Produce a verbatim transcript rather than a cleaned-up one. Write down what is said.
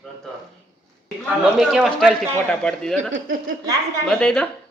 Mummy કેવા સ્ટાઇલથી ફોટા પાડતી હતા, બતાવી દો.